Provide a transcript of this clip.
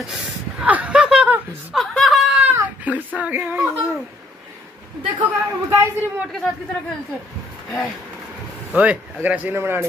गुस्सा आ गया भाई। देखो गाइस, रिमोट के साथ कितना खेलते हैं। ओए, अग्रेसिव ना बनानी।